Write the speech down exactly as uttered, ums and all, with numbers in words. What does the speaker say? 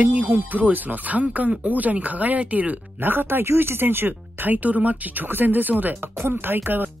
全日本プロレスの三冠王者に輝いている永田裕志選手、タイトルマッチ直前ですので、今大会は。